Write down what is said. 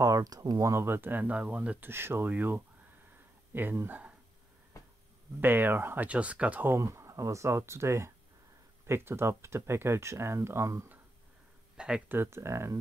Part one of it, and I wanted to show you in bare. I just got home. I was out today, picked it up, the package, and unpacked it, and